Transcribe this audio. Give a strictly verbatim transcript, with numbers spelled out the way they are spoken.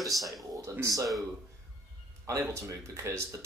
Disabled and Mm. so unable to move because the